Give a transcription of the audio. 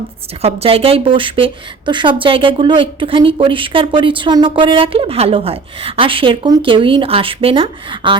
সব জায়গায় বসবে, তো সব জায়গাগুলো একটুখানি পরিষ্কার পরিচ্ছন্ন করে রাখলে ভালো হয়। আর সেরকম কেউই আসবে না। আর